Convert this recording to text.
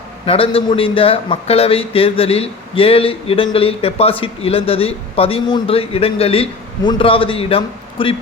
நடந்து முடிந்த மக்களவைத் தேர்தலில் 7 இடங்களில் டெபாசிட் இழந்தது. 13 இடங்களில் மூன்றாவது இடம்.